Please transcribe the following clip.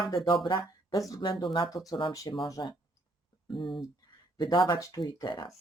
Dobra, bez względu na to, co nam się może wydawać tu i teraz.